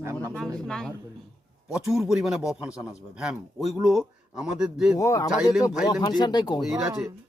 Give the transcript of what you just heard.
ভ্যাম নাম শুনেছেন? প্রচুর পরিমাণে ব ফাংশন আসবে, ভ্যাম। ওইগুলো আমাদের যে আমাদের তো জাইলেম ফাইলেম যে ফাংশনটাই কম। এই আছে।